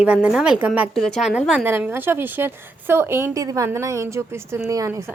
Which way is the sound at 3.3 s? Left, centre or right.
Right.